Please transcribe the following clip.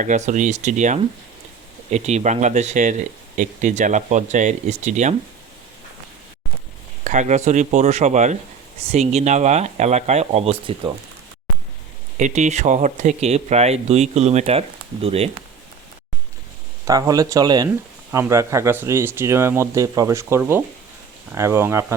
Khagrachari stadium এটি বাংলাদেশের একটি জেলা পর্যায়ের স্টেডিয়াম। খাগড়াছড়ি পৌরসভার সিঙ্গিনালা এলাকায় অবস্থিত। এটি শহর থেকে প্রায় 2 কিলোমিটার দূরে। তাহলে চলেন আমরা খাগড়াছড়ি স্টেডিয়ামের মধ্যে প্রবেশ করব এবং আপনাদের।